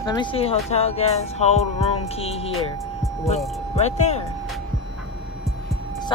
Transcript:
Let me see hotel guest, hold room key here. Well, right there.